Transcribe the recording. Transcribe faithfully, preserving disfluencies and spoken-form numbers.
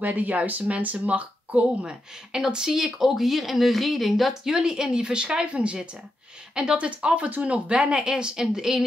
Bij de juiste mensen mag komen. En dat zie ik ook hier in de reading, dat jullie in die verschuiving zitten. En dat het af en toe nog wennen is in de.